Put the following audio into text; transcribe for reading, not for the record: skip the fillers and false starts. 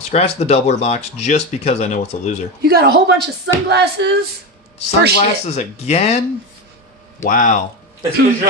Scratch the doubler box just because I know it's a loser. You got a whole bunch of sunglasses. Sunglasses again? Wow. It's because you're